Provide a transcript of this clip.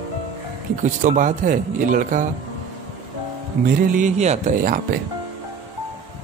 कि कुछ तो बात है, ये लड़का मेरे लिए ही आता है यहाँ पे।